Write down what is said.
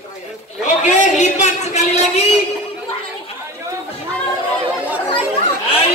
Oke, lipat sekali lagi.